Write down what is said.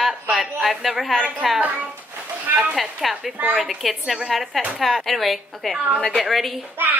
But I've never had a cat, a pet cat before. The kids never had a pet cat. Anyway, okay, I'm gonna get ready.